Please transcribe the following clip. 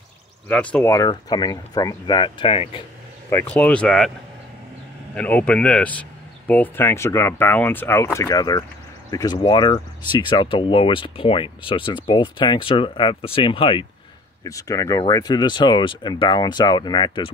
That's the water coming from that tank. If I close that and open this, both tanks are going to balance out together because water seeks out the lowest point. So since both tanks are at the same height, it's going to go right through this hose and balance out and act as